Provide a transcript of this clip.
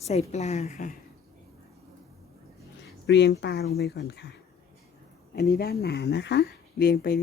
ใส่ปลาค่ะ เรียงปลาลงไปก่อนค่ะ อันนี้ด้านหนานะคะ เรียงไป